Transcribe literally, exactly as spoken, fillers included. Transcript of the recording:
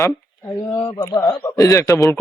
এই যে একটা ভুল।